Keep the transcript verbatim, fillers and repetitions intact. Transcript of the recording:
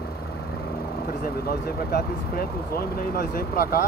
Por exemplo, nós vemos pra cá que eles fretam os ônibus, né? E nós vemos pra cá.